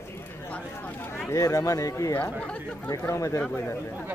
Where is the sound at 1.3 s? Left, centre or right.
Left.